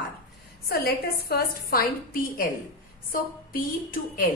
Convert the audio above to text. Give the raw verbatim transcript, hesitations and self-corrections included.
So let us first find P L. So P to L.